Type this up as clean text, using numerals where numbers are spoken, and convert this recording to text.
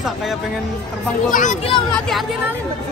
Kayak pengen terbang gua. Banget gila melatih adrenalin.